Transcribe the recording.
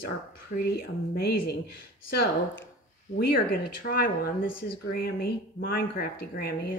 Are pretty amazing. So we are going to try one. This is Grammy, Minecrafty Grammy.